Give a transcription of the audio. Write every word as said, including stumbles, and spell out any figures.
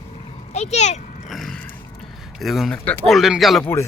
এই যে। এই দেখুন, একটা গোল্ডেন গেল পড়ে।